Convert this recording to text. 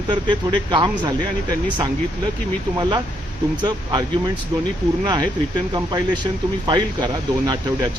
तर ते थोडे काम झाले आणि त्यांनी सांगितलं की मी तुम्हाला तुमचं आर्ग्युमेंट्स दोन्ही पूर्ण आहेत, रिटन कंपायलेशन तुम्ही फाईल करा 2 आठवड्याच्या.